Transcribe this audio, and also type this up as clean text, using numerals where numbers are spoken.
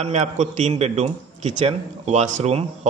में आपको 3 bedroom, kitchen, washroom,